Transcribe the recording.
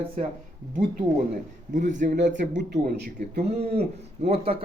Бутони, будуть з'являтися бутончики. Тому от така.